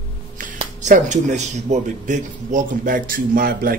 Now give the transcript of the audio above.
What's happening to Nation? Your boy Big Vic. Welcome back to My Black.